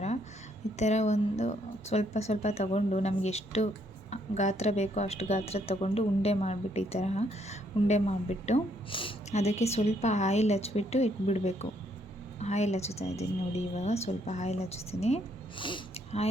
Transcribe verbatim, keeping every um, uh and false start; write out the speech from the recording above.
ಈ ಥರ ಒಂದು ಸ್ವಲ್ಪ ಸ್ವಲ್ಪ ತಗೊಂಡು ನಮಗೆ ಎಷ್ಟು ಗಾತ್ರ ಬೇಕೋ ಅಷ್ಟು ಗಾತ್ರ ತಗೊಂಡು ಉಂಡೆ ಮಾಡಿಬಿಟ್ಟು, ಈ ತರಹ ಉಂಡೆ ಮಾಡಿಬಿಟ್ಟು ಅದಕ್ಕೆ ಸ್ವಲ್ಪ ಆಯಿಲ್ ಹಚ್ಬಿಟ್ಟು ಇಟ್ಬಿಡಬೇಕು. ಆಯಿಲ್ ಹಚ್ಚುತ್ತಾ ಇದ್ದೀನಿ ನೋಡಿ, ಇವಾಗ ಸ್ವಲ್ಪ ಆಯಿಲ್ ಹಚ್ತೀನಿ. ಆಯಿಲ್.